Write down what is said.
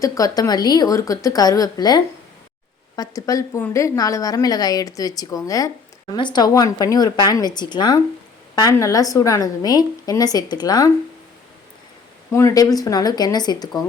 கொத்தமல்லி, ஒரு கொத்து கருவேப்பிலை, 10 பல் பூண்டு, 4 வரமிளகாய் எடுத்து வச்சுக்கோங்க. நம்ம ஸ்டவ் ஆன் பண்ணி ஒரு பேன் வச்சுக்கலாம். பேன் நல்லா சூடானதுமே எண்ணெய் சேர்த்துக்கலாம். 3 டேபிள் ஸ்பூன் அளவுக்கு எண்ணெய் சேர்த்துக்கோங்க.